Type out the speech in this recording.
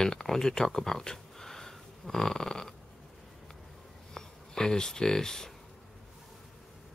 I want to talk about is this.